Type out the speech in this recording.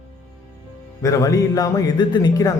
வேறு வழி இல்லாமல் எதிர்த்து நிற்கிறாங்க.